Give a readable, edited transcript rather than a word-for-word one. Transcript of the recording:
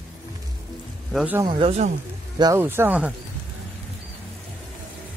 Nggak usah, Mas, nggak usah, Mas. Nggak usah, Mas.